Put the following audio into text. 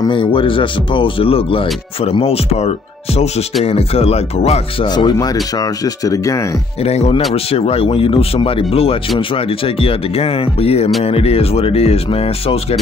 I mean, what is that supposed to look like? For the most part, Sosa stay in the cut like peroxide. So he might have charged this to the game. It ain't gonna never sit right when you knew somebody blew at you and tried to take you out the game. But yeah, man, it is what it is, man. Sos got to